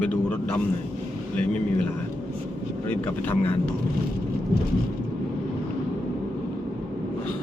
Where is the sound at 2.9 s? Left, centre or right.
Centre.